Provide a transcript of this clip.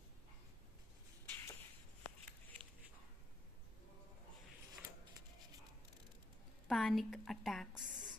Panic attacks.